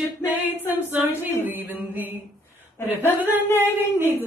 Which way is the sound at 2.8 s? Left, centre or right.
Left.